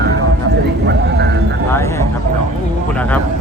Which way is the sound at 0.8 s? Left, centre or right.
Right.